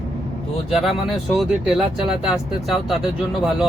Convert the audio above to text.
তো যারা মানে সৌদি টেলার চালাতে আসতে চাও তাদের জন্য ভালো।